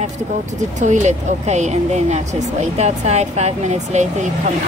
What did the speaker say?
Have to go to the toilet, okay, and then I just wait outside. 5 minutes later, you come.